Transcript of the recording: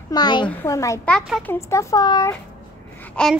Where my backpack and stuff are. And